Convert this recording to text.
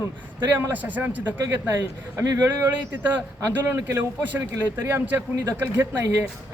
तरी आम्हाला शासन आमची दखल घेत नाही. आम्ही वेळोवेळी तिथं आंदोलन केले, उपोषण केले, तरी आमच्या कुणी दखल घेत नाही आहे.